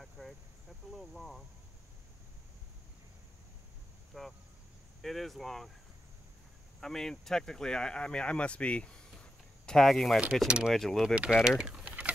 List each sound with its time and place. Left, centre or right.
0.9 s speech: centre
4.1 s speech: centre
6.8 s speech: centre
9.2 s a sound: centre
10.4 s speech: centre
10.7 s speech: centre
11.4 s speech: centre